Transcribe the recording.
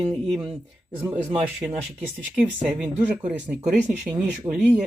Він і змащує наші кісточки, все. Він дуже корисний, корисніший, ніж олія.